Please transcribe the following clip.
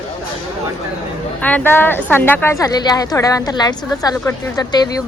आणि आता संध्याकाळ झालेली आहे, थोड्या वेळानंतर लाईटसुद्धा चालू करतील, तर ते व्ह्यू.